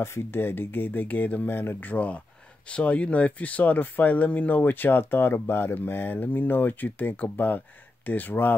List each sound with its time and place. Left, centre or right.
0.0 s speech: left